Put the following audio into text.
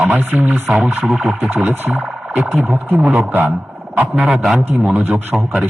আমাইসিংনি sound শুরু করতে চলেছি একটি ভক্তিমূলক গান। আপনারা গানটি মনোযোগ সহকারে।